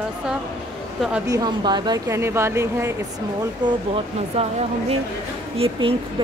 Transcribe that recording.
सा। तो अभी हम बाय बाय कहने वाले हैं इस मॉल को। बहुत मज़ा आया हमें। ये पिंक।